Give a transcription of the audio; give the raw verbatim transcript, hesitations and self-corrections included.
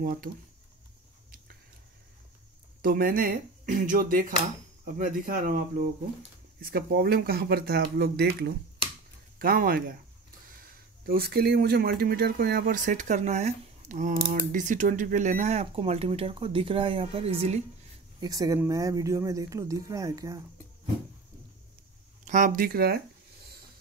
हुआ तो तो मैंने जो देखा, अब मैं दिखा रहा हूँ आप लोगों को इसका प्रॉब्लम कहाँ पर था, आप लोग देख लो, काम आएगा। तो उसके लिए मुझे मल्टीमीटर को यहाँ पर सेट करना है और D C twenty पे लेना है आपको मल्टीमीटर को। दिख रहा है यहाँ पर इजीली, एक सेकंड मैं वीडियो में देख लो, दिख रहा है क्या? हाँ अब दिख रहा है।